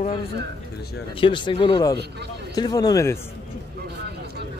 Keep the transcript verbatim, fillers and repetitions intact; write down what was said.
Kelishaveramiz. Kelishsak bo'laveradi. Telefon nomeringiz?